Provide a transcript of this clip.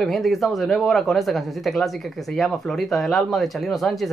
Mi gente, aquí estamos de nuevo ahora con esta cancioncita clásica que se llama Florita del Alma de Chalino Sánchez.